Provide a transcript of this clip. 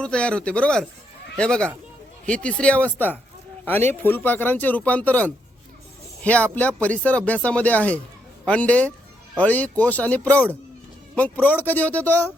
तयार होते, बरोबर. हे बघा, ही तिसरी अवस्था आणि फुलपाखरांचे रूपांतरण हे आपल्या परिसर अभ्यासामध्ये आहे. अंडे, अळी, कोश आणि प्रौढ. मग प्रौढ कधी होते तो?